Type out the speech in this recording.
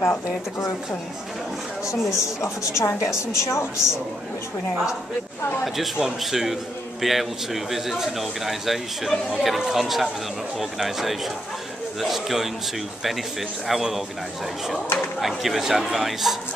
About the group, and somebody's offered to try and get us some shops, which we need. I just want to be able to visit an organisation or get in contact with an organisation that's going to benefit our organisation and give us advice.